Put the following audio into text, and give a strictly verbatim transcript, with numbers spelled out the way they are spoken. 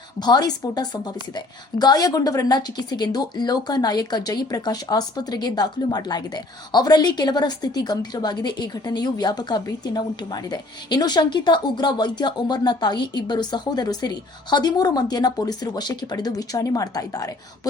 ಭಾರೀ ಸ್ಫೋಟ ಸಂಭವಿಸಿದೆ. ಗಾಯಗೊಂಡವರನ್ನ ಚಿಕಿತ್ಸೆಗೆಂದು ಲೋಕನಾಯಕ ಜಯಪ್ರಕಾಶ್ ಆಸ್ಪತ್ರೆಗೆ ದಾಖಲು ಮಾಡಲಾಗಿದೆ. ಅವರಲ್ಲಿ ಕೆಲವರ ಸ್ಥಿತಿ ಗಂಭೀರವಾಗಿದೆ. ಈ ಘಟನೆಯು ವ್ಯಾಪಕ ಭೀತಿಯನ್ನ ಉಂಟು ಮಾಡಿದೆ. ಇನ್ನು ಶಂಕಿತ ಉಗ್ರ ವೈದ್ಯ ಉಮರ್ನ ತಾಯಿ, ಇಬ್ಬರು ಸಹೋದರರು ಸೇರಿ ಹದಿಮೂರು ಮಂದಿಯನ್ನ ಪೊಲೀಸರು ವಶಕ್ಕೆ ಪಡೆದು ವಿಚಾರಣೆ ಮಾಡ್ತಾ ಇದ್ದಾರೆ.